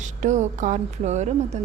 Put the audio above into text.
Cornflour ಮತ್ತು.